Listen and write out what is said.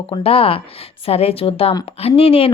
సరే చూద్దాం అని నేను.